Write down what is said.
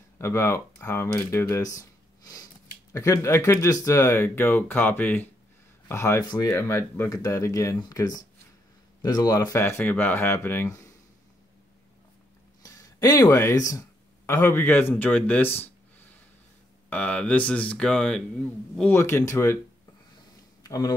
about how I'm going to do this. I could just go copy a Hivefleet. I might look at that again because there's a lot of faffing about happening. Anyways, I hope you guys enjoyed this. This is going... We'll look into it. I'm going to